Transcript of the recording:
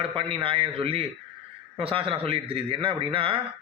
பண்ணி நாயன்னு சொல்லி சாசனா சொல்லிட்டு தெரியுது. என்ன அப்படின்னா,